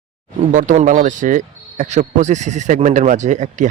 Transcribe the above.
বর্তমান বাংলাদেশে 125 সিসি সেগমেন্টের মাঝে একটি